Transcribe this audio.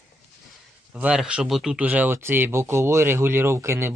Верх, щоб отут уже оцієї бокової регулювання не.